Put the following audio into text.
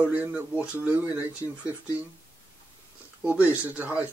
Napoleon at Waterloo in 1815, albeit at a high